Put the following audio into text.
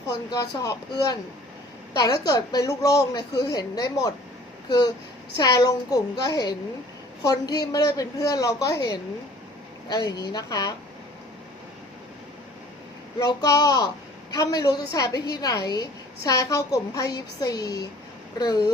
คนก็เฉพาะเพื่อน แต่ถ้าเกิดเป็นลูกโลกเนี่ยคือเห็นได้หมด คือแชร์ลงกลุ่มก็เห็น คนที่ไม่ได้เป็นเพื่อนเราก็เห็น อะไรอย่างนี้นะคะ แล้วก็ถ้าไม่รู้จะแชร์ไปที่ไหน แชร์เข้ากลุ่มไพ่ยิปซีหรือ